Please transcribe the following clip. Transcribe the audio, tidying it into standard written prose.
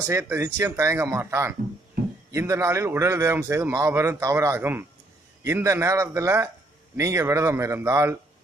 செய்ய நிச்சயம் தயங்க மாட்டான். இந்த நாளில் உடல் விரதம் செய்து மாபெரும் தவறாகும். இந்த நேரத்தில் நீங்கள் விரதம் இருந்தால்